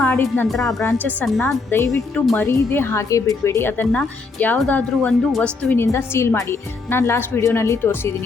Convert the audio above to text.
ಮಾಡಿದ ನಂತರ ಆ ಬ್ರಾಂಚಸ್ಸನ್ನು ದಯವಿಟ್ಟು ಮರೀದೆ ಹಾಗೆ ಬಿಡಬೇಡಿ. ಅದನ್ನು ಯಾವುದಾದ್ರೂ ಒಂದು ವಸ್ತುವಿನಿಂದ ಸೀಲ್ ಮಾಡಿ. ನಾನು ಲಾಸ್ಟ್ ವಿಡಿಯೋನಲ್ಲಿ ತೋರಿಸಿದ್ದೀನಿ.